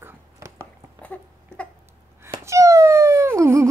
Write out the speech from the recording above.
쭈.